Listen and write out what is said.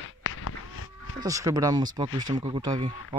Chociaż chyba dam mu spokój temu kogutowi.